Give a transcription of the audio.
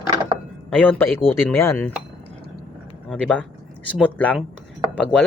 Ngayon, paikutin mo yan. O, di ba? Smooth lang. Pag wala